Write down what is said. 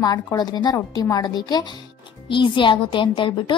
ಮಾಡ್ಕೊಳ್ಳೋದ್ರಿಂದ ರೊಟ್ಟಿ ಮಾಡೋದಕ್ಕೆ ಈಸಿ ಆಗುತ್ತೆ ಅಂತ ಹೇಳ್ಬಿಟ್ಟು.